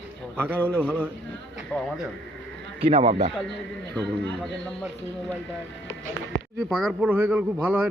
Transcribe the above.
পাকার হলে ভালো হয়। কি নাম আপনার? যে পাকার পোল হয়ে গেল খুব ভালো হয়।